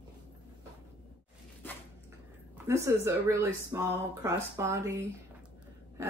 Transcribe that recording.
This is a really small crossbody.